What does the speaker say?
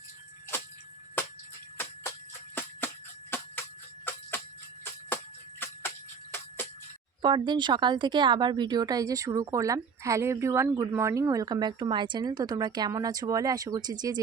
পরদিন সকাল থেকে আবার ভিডিওটা এই যে শুরু করলাম। Hello everyone, good morning, welcome back to my channel. তো তোমরা কেমন আছো বলে? আশা করছি যে।